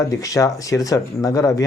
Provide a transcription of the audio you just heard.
दीक्षा शिरसट, नगर अभियंता.